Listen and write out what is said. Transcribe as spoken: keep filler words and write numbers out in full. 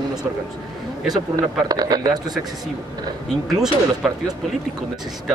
Unos órganos. Eso por una parte, el gasto es excesivo. Incluso de los partidos políticos necesitamos.